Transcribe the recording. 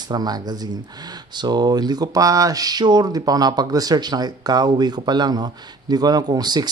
Magazine. So, hindi ko pa sure, di pa ako nakapag-research, na kauwi ko pa lang, no? Hindi ko alam kung 6